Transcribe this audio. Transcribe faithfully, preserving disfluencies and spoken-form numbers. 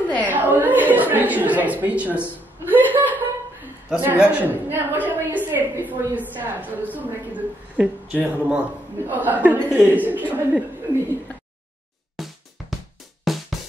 There. Speechless, I'm speechless. That's the reaction. Now, whatever you said before you start, so શું મેં કીધું? Jai Hanuman. Oh, me.